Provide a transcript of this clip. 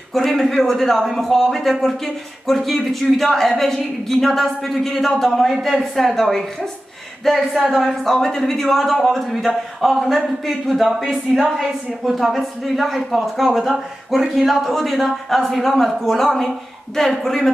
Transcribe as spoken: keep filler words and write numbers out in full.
Kurê min vê odê da bî min xwe avête kurkê kurkê biçûk da eve jî gîna dest pê tu girê da danayê del ser dayê xist. Del ser dayê xist avête li vî dîwar da avête li vî da. Axleb pê tu da pê sîlahê qontaxê sîlahê patka da. Kurik hêlat odê da ez hêla me kolanê del kurê min.